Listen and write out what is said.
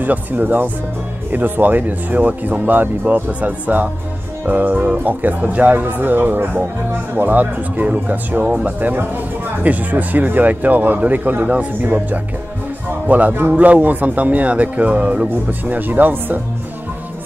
Plusieurs styles de danse et de soirées bien sûr, kizomba, bebop, salsa, orchestre jazz, bon voilà, tout ce qui est location, baptême. Et je suis aussi le directeur de l'école de danse Bebop Jack. Voilà, d'où là où on s'entend bien avec le groupe Synergie Danse,